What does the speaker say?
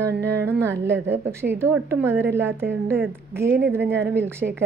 തന്നെയാണ് നല്ലത്. പക്ഷേ ഇത് ഒട്ടും മധുരമില്ലാത്തതുകൊണ്ട് അഗെയിൻ ഇതിനെ ഞാൻ മിൽക്ക് ഷേക്ക്.